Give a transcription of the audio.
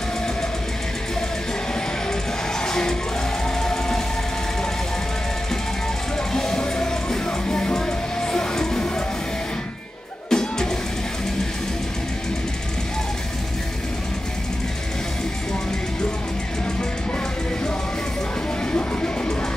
Everybody go.